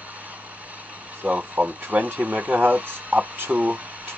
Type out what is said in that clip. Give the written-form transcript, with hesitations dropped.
So from 20 megahertz up to